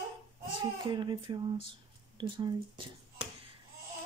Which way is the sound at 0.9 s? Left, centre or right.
Centre.